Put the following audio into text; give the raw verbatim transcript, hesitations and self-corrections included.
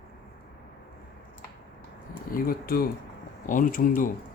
이것도 어느 정도.